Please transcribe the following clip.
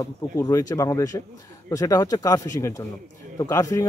পুকুর রয়েছে বাংলাদেশে। তো সেটা হচ্ছে কার ফিশিংয়ের জন্য। তো কার ফিশিং।